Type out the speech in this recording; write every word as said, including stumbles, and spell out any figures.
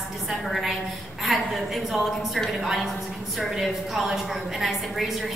December, and I had the, it was all a conservative audience, it was a conservative college group, and I said, raise your